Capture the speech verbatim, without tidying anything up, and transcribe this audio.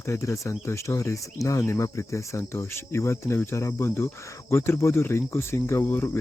ಇದ್ದೀರಾ ಸಂತೋಷ್ ಸ್ಟೋರೀಸ್, ನಾನು ನಿಮ್ಮ ಪ್ರೀತಿಯ ಸಂತೋಷ್. ಇವತ್ತಿನ ವಿಚಾರ ಬಂದು ಗೊತ್ತಿರ್ಬೋದು, ರಿಂಕು ಸಿಂಗ್ ಅವರು.